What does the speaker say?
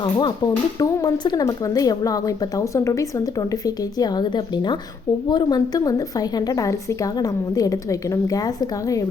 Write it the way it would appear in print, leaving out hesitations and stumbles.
ஆகும். அப்போ வந்து 2 மந்த்ஸுக்கு நமக்கு வந்து எவ்வளோ ஆகும்? இப்போ 1000 ருபீஸ் வந்து 25 kg ஆகுது அப்படின்னா ஒவ்வொரு மந்த்தும் வந்து 500 அரிசிக்காக நம்ம வந்து எடுத்து வைக்கணும். கேஸுக்காக.